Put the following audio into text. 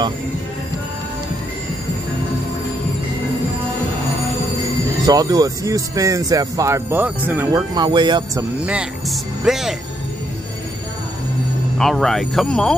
So I'll do a few spins at $5 and then work my way up to max bet. All right, come on.